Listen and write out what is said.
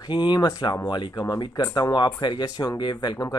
अस्सलाम वालेकुम। उम्मीद करता हूँ आप खैरियत से होंगे। Welcome.